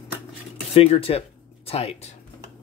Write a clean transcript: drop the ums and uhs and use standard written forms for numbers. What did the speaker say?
Fingertip tight.